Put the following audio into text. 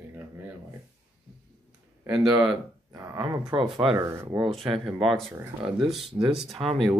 You know what I mean? Like, and I'm a pro fighter, world champion boxer. This Tommy.